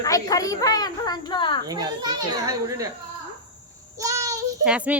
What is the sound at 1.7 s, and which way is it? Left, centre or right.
A child's voice, centre.